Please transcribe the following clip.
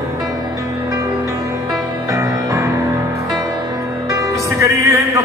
Estoy queriendo.